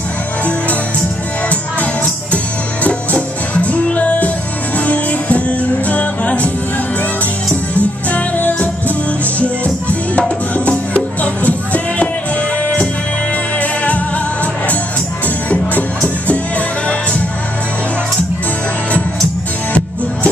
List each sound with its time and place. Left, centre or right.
2.3 s music: left
7.7 s music: left
13.6 s music: left
15.2 s music: left